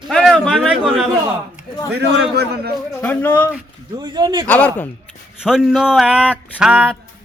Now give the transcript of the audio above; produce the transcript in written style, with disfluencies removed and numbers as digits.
বাংলায় কোন? 0। আবার কোন? 017।